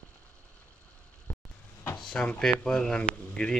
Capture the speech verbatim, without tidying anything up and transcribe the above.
Some pepper and green.